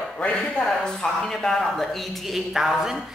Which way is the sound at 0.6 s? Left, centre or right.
Centre.